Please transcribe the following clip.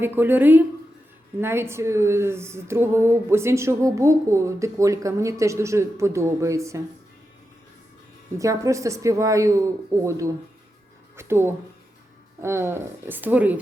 Кольори, навіть з іншого боку деколька мені теж дуже подобається. Я просто співаю оду, хто створив.